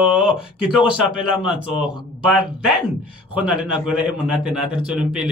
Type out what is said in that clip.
Ke tlo go shapela matsogo, but then go na le nako ele e monatenate re tsweleng pele.